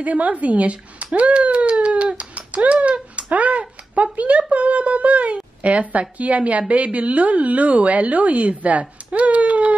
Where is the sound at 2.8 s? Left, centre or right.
Right.